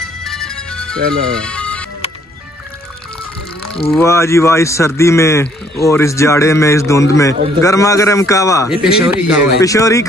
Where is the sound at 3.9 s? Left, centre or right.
Centre.